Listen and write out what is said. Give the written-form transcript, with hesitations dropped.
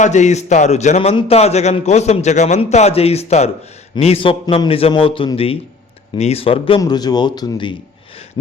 జయిస్తారు. జనమంతా జగన్ కోసం జగమంతా జయిస్తారు. నీ స్వప్నం నిజమవుతుంది, నీ స్వర్గం రుజువవుతుంది.